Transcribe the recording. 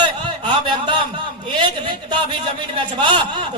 अब एकदम एक बित्ता भी जमीन बेचबा तो।